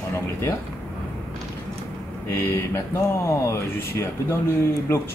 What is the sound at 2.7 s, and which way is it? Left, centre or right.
Speech, left.